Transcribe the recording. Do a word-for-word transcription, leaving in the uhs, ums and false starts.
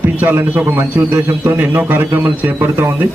ఇప్పించాలనేసి ఒక మంచి ఉద్దేశంతో ఎన్నో కార్యక్రమాలు చేపడుతూ ఉంది.